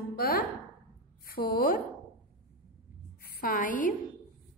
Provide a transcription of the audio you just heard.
Number 4, 5.